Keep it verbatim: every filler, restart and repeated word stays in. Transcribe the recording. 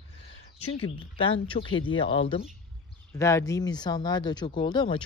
Çünkü ben çok hediye aldım. Verdiğim insanlar da çok oldu ama